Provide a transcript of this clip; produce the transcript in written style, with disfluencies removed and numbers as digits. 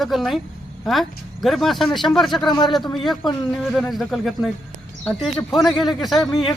दखल नाही. हां, गरीब माणसाने 100 चक्रा मारल्या, तुम्ही एक पण निवेदनाची दखल घेत नाही. आणि त्याचे फोन गेले की साहेब मी हे.